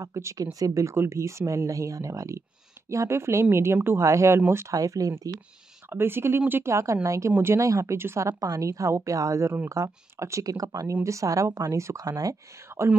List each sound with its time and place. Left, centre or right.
0.0 s speech: right
0.9 s speech: right
4.5 s speech: right
4.7 s speech: right
5.9 s speech: right
6.6 s speech: right
10.4 s speech: right
11.1 s speech: right
12.7 s whispering: right